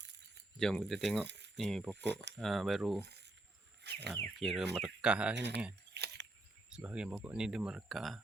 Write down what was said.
Jom kita tengok ni pokok baru kira merekah lah ni kan. Sebahagian pokok ni dia merekah.